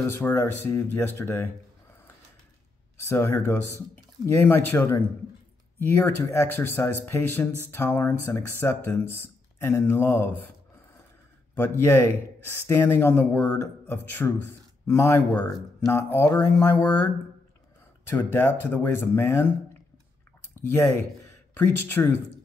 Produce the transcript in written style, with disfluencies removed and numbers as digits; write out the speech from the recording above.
This word I received yesterday. So here goes. Yea, my children, ye are to exercise patience, tolerance, and acceptance, and in love. But yea, standing on the word of truth, my word, not altering my word to adapt to the ways of man. Yea, preach truth.